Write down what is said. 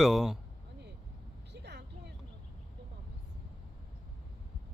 아니, 피가 안 통해서 막 너무 아팠어.